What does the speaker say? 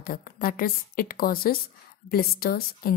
That is, it causes blisters in